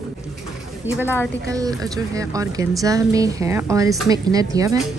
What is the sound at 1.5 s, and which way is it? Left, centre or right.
A woman's voice, centre.